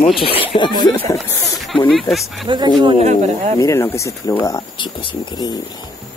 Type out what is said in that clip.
Muchas. Bonitas. Miren lo que es este lugar, chicos, increíble.